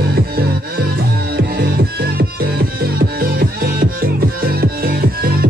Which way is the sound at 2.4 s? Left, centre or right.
Right.